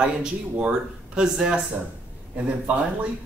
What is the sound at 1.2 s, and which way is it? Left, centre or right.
Speech, centre.